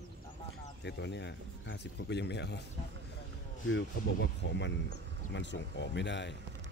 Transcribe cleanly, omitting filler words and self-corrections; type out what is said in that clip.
แต่ตอนเนี้ย50เขาก็ยังไม่เอา คือเขาบอกว่าของมันส่งออกไม่ได้